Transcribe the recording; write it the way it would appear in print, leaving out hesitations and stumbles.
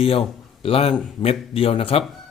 ยวล่างเม็ดเดียวนะครับ